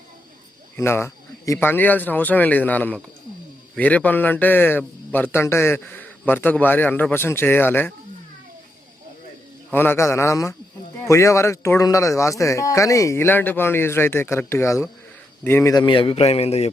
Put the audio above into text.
విన్నావా? ఈ పని చేయాల్సిన అవసరమే లేదు నానమ్మకు. వేరే పనులు అంటే భర్త అంటే భర్తకు భార్య 100% చేయాలి, అవునా కాదా నానమ్మ? పోయే వరకు తోడు ఉండాలి, అది వాస్తవమే. కానీ ఇలాంటి పనులు చేసుడు అయితే కరెక్ట్ కాదు. దీని మీద మీ అభిప్రాయం ఏందో చెప్పు.